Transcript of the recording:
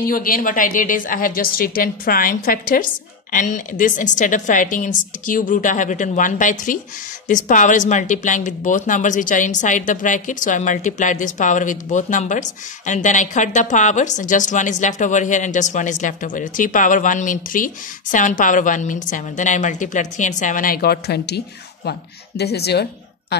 You again, what I did is I have just written prime factors, and this instead of writing in cube root, I have written 1 by 3. This power is multiplying with both numbers which are inside the bracket, so I multiplied this power with both numbers, and then I cut the powers. Just one is left over here and just one is left over here. 3 power 1 means 3, 7 power 1 means 7. Then I multiplied 3 and 7, I got 21. This is your answer.